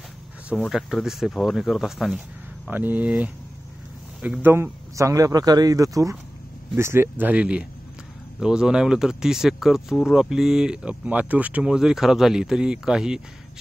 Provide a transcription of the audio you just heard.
समोर ट्रॅक्टर दिसते फवारणी करत असताना आणि एकदम चांगल्या प्रकारे इथं तूर दिसले झालेली आहे. जवळजवळ नाही म्हटलं तर 30 एकर तूर आपली अतिवृष्टीमुळे जरी खराब झाली तरी काही.